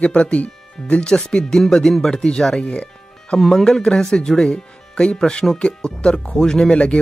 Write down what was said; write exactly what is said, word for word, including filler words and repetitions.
के प्रति दिलचस्पी दिन ब दिन बढ़ती जा रही है। हम मंगल ग्रह से जुड़े कई प्रश्नों के उत्तर खोजने में लगे।